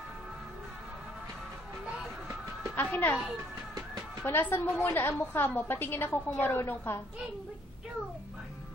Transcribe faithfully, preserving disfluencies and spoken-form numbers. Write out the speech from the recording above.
Akin na. Punasan mo muna ang mukha mo. Patingin ako kung marunong ka.